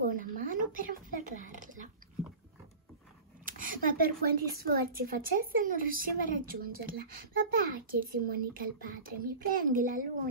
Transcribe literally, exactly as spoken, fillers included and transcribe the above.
Una mano per afferrarla. Ma per quanti sforzi facesse non riusciva a raggiungerla. Papà, chiese Monica al padre, mi prendi la luna?